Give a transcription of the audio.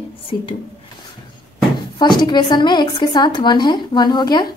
C2। First equation में x के साथ 1 है, 1 हो गया।